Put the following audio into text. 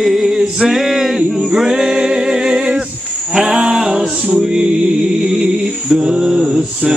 Amazing grace, how sweet the sound.